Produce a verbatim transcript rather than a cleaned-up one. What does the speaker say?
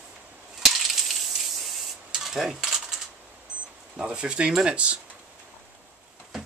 Okay, another fifteen minutes.